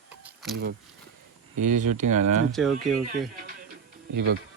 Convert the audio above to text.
ही बघ, ही जी शूटिंग आहे ना. अच्छा, ओके ओके. ही बघ.